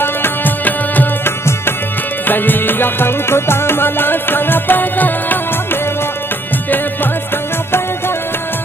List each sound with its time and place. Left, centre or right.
0.0 s music: left